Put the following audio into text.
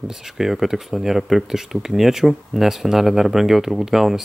Visiškai jokio tikslo nėra pirkti šitų kiniečių, nes finale dar brangiau turbūt gaunasi.